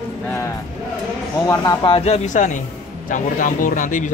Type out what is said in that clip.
Nah, mau warna apa aja bisa nih. Campur-campur nanti bisa.